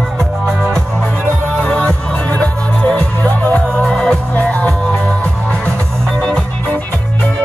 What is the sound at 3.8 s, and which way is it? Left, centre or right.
Music, centre.